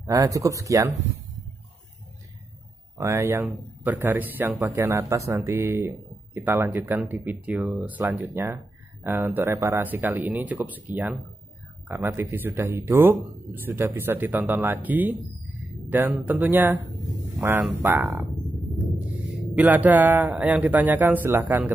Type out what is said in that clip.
Nah, cukup sekian. Yang bergaris yang bagian atas nanti kita lanjutkan di video selanjutnya. Untuk reparasi kali ini cukup sekian, karena TV sudah hidup, sudah bisa ditonton lagi, dan tentunya mantap. Bila ada yang ditanyakan silahkan.